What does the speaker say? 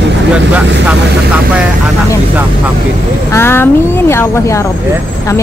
Tujuan Mbak sampai tercapai, anak bisa hafiz. Amin ya Allah ya Rabbi. Amin.